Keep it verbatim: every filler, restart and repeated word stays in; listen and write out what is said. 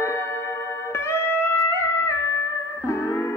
(no speech)